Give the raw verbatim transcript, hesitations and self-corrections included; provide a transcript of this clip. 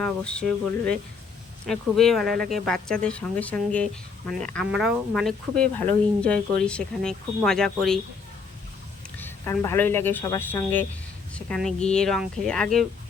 অবশ্যই বলবে। খুবই ভালো লাগে বাচ্চাদের সঙ্গে সঙ্গে, মানে আমরাও মানে খুবই ভালো এনজয় করি সেখানে, খুব মজা করি, কারণ ভালোই লাগে সবার সঙ্গে সেখানে গিয়ে রং খেলে। আগে।